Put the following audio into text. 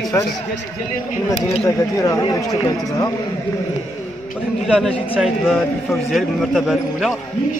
فاس من مدينة أكادير مشتوكة تبعها. والحمد لله أنا جيت سعيد بالفوز ديالي بالمرتبة الأولى.